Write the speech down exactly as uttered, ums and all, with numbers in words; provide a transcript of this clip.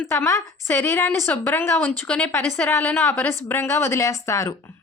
తమ శరీరాన్ని శుభ్రంగా ఉంచుకునే పరిసరాలను అపరిశుభ్రంగా వదిలేస్తారు.